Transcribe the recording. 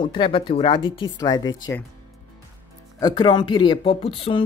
Trebate uraditi sledeće. Krompir je poput